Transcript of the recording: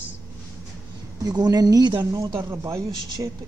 You're gonna need another BIOS chip.